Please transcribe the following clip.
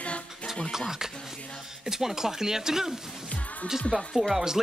It's 1 o'clock. It's 1 o'clock in the afternoon. I'm just about 4 hours late.